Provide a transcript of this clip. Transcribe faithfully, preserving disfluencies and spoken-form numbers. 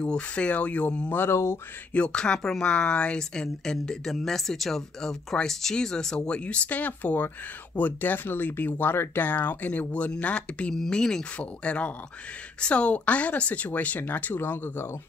You will fail, you'll muddle, you'll compromise, and, and the message of, of Christ Jesus or what you stand for will definitely be watered down, and it will not be meaningful at all. So I had a situation not too long ago.